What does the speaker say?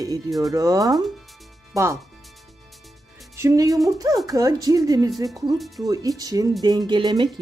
Ediyorum. Bal. Şimdi yumurta akı cildimizi kuruttuğu için dengelemek